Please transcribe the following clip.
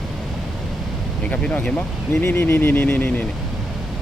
นี่ครับพี่น้องเห็นบ่นี่นี่นี่นี่นี่นี่นี่นี่